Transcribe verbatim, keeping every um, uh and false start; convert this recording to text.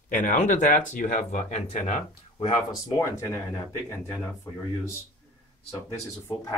And under that, you have an antenna. We have a small antenna and a big antenna for your use. So this is a full pack.